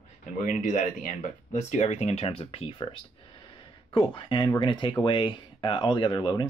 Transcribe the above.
And we're going to do that at the end, but let's do everything in terms of P first. Cool, and we're going to take away all the other loadings.